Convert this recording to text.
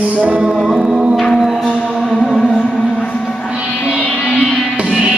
Song.